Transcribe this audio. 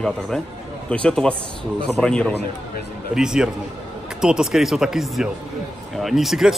Да? То есть это у вас забронированный, резервный. Кто-то, скорее всего, так и сделал. Не секрет,